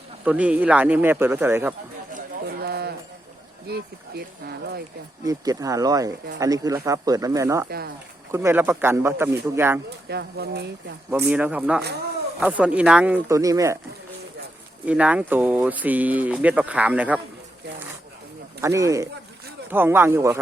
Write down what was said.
ตัวนี้อีหลานี่แม่เปิดไว้เท่าไหร่ครับ ตัวละ27,500จ้ะ 27,500อันนี้คือราคาเปิดนะแม่เนาะ จ้า คุณแม่รับประกันบ่ตำหนิทุกอย่าง จ้าบ่มีจ้ะ บ่มีนะครับเนาะเอาส่วนอีนางตัวนี้แม่ อีนางตัวสีเม็ดมะขามเนี่ยครับ จ้า อันนี้ท้องว่างอยู่บ่ครับ